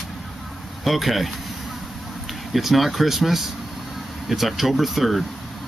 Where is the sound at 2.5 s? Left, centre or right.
Centre.